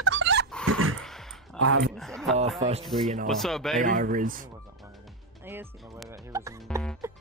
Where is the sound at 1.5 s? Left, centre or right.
Right.